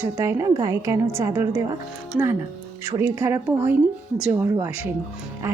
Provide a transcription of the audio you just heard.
তাই না, গায়ে কেন চাদর দেওয়া? না না, শরীর খারাপও হয়নি, জ্বরও আসেনি।